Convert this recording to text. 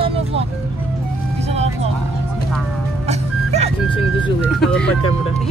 O meu vlog. Diz lá o vlog. Último sonho da Júlia, fala para a câmara.